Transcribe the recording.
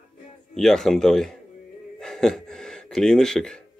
Яхонтовый клинышек.